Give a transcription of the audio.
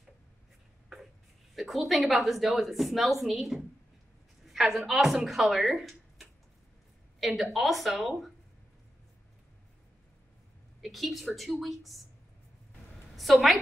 The cool thing about this dough is it smells neat, has an awesome color, and also it keeps for 2 weeks. So my